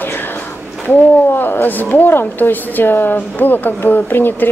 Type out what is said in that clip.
По сборам, то есть было как бы принято